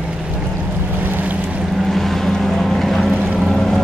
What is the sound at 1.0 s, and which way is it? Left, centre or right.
Boat, right.